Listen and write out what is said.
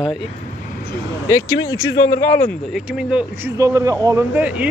2300 dollarga olindi. 2300 dollarga olindi.